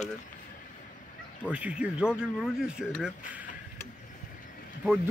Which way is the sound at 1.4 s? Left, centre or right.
Centre.